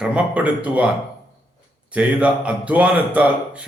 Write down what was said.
ക്രമപ്പെടുത്തുവാൻ ചെയ്ത അധ്വാനത്താൽ.